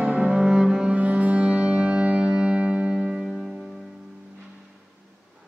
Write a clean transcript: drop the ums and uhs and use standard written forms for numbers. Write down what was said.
(no speech)